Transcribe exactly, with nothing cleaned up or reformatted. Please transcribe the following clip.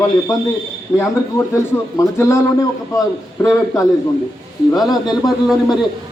వాళ్ళ ఇబ్బంది మీ అందరికీ కూడా తెలుసు. మన జిల్లాలోనే ఒక ప్రైవేట్ కాలేజ్ ఉంది. ఈవేళ నెల్లిమర్లలోని మరి.